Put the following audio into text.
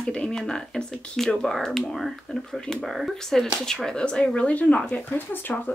Macadamia nut. It's a keto bar more than a protein bar. I'm excited to try those. I really did not get Christmas chocolate.